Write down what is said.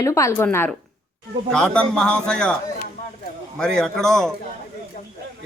పాల్గొన్నారు. కాటన్ మహాశయ మరి ఎక్కడో.